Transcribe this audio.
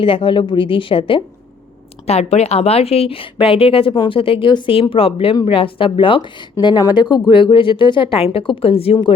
দেখা হলো বুড়িদির সাথে। তারপরে আবার সেই ব্রাইডের কাছে পৌঁছাতে গিয়েও সেম প্রবলেম, রাস্তা ব্লক। দেন আমাদের খুব ঘুরে ঘুরে যেতে হয়েছে আর টাইমটা খুব কনজিউম করে।